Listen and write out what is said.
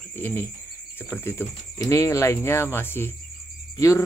Seperti ini, seperti itu. Ini lainnya masih pure.